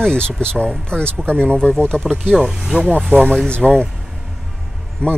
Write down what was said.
É isso, pessoal. Parece que o caminhão não vai voltar por aqui, ó. De alguma forma eles vão